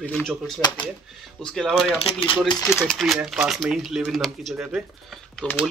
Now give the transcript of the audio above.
Premium chocolates में आती है। उसके अलावा यहाँ पे एक लिकोरिस की फैक्ट्री है पास में ही, लेविन नाम की जगह पे, तो वो।